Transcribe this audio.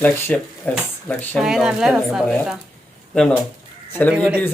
ലക്ഷ്യം, യെസ്, ലക്ഷ്യം ദൗത്യം എന്നൊക്കെ പറയാം. ഇതുണ്ടോ, ചില ഈ